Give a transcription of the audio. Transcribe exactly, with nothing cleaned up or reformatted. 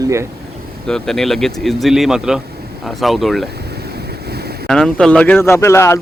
आहे, तर त्याने लगेच इझिली मात्र हा साव तोडला आहे. त्यानंतर लगेचच आपल्याला.